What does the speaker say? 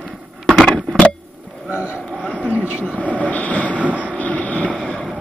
Отлично.